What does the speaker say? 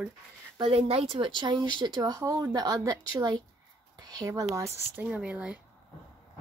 But then later it changed it to a hold that would literally paralyze the stinger, really.